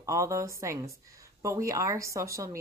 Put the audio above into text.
All those things. But we are social